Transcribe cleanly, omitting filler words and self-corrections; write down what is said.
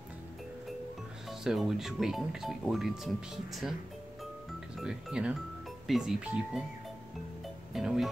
So we're just waiting because we ordered some pizza. Because we're, you know, busy people. You know, we